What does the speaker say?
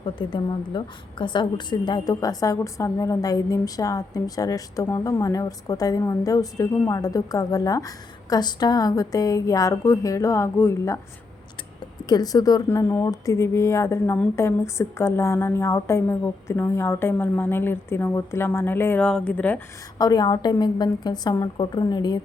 ಗೊತ್ತಿದ್ದೆ ಮೊದಲು. ಕಸ ಗುಡಿಸಿದ್ದಾಯಿತು. ಕಸ ಗುಡ್ಸಾದ್ಮೇಲೆ ಒಂದು 5 ನಿಮಿಷ 10 ನಿಮಿಷ ರೆಸ್ಟ್ ತೊಗೊಂಡು ಮನೆ ಒರೆಸ್ಕೋತಾ ಇದ್ದೀನಿ. ಒಂದೇ ಉಸಿರಿಗೂ ಮಾಡೋದಕ್ಕಾಗಲ್ಲ, ಕಷ್ಟ ಆಗುತ್ತೆ. ಈಗ ಯಾರಿಗೂ ಹೇಳೋ ಹಾಗೂ ಇಲ್ಲ. ಕೆಲಸದವ್ರನ್ನ ನೋಡ್ತಿದ್ದೀವಿ, ಆದರೆ ನಮ್ಮ ಟೈಮಿಗೆ ಸಿಕ್ಕಲ್ಲ. ನಾನು ಯಾವ ಟೈಮಿಗೆ ಹೋಗ್ತೀನೋ, ಯಾವ ಟೈಮಲ್ಲಿ ಮನೇಲಿ ಇರ್ತೀನೋ ಗೊತ್ತಿಲ್ಲ. ಮನೇಲೇ ಇರೋ ಹಾಗಿದ್ರೆ ಅವ್ರು ಯಾವ ಟೈಮಿಗೆ ಬಂದು ಕೆಲಸ ಮಾಡಿಕೊಟ್ರು ನಡೆಯುತ್ತೆ.